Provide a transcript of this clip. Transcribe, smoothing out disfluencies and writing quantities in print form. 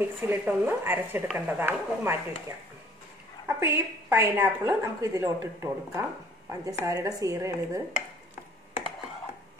മിക്സിയിലിട്ടൊന്ന് അരച്ചെടുക്കേണ്ടതാണ്. നമുക്ക് മാറ്റി വയ്ക്കാം. അപ്പോൾ ഈ പൈനാപ്പിൾ നമുക്ക് ഇതിലോട്ട് ഇട്ട് കൊടുക്കാം. പഞ്ചസാരയുടെ സീറയാണിത്.